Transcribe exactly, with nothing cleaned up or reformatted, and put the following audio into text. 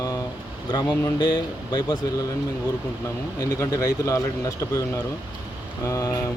గ్రామం నుండే బైపాస్ వెళ్ళాలని మేము కోరుకుంటున్నాము. ఎందుకంటే రైతులు ఆల్రెడీ నష్టపోయి ఉన్నారు.